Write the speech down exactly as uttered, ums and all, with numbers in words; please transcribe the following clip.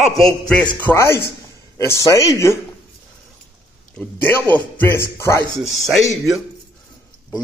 Folk profess Christ as Savior. The devil profess Christ as Savior.